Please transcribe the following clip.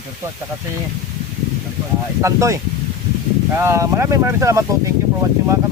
At saka si Tantoy. Maraming maraming salamat po. Thank you for watching, mga.